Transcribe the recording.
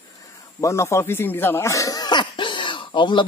Bang Noval Fishing di sana. Om.